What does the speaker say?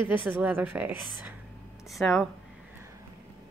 This is Leatherface. So.